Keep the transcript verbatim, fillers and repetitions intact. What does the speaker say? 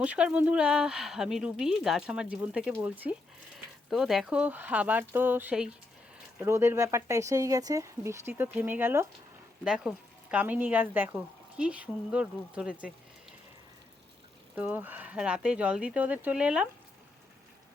নমস্কার বন্ধুরা, আমি রুবি, গাছ আমার জীবন থেকে বলছি। তো দেখো, আবার তো সেই রোদের ব্যাপারটা এসেই গেছে, বৃষ্টি তো থেমে গেল। দেখো কামিনী গাছ, দেখো কি সুন্দর রূপ ধরেছে। তো রাতে জল দিতে ওদের চলে এলাম।